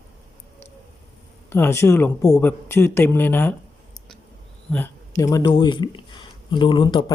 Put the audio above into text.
ชื่อหลวงปู่แบบชื่อเต็มเลยนะ เดี๋ยวมาดูอีก มาดูรุ่นต่อไป